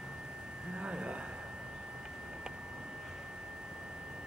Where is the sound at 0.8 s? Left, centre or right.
Right.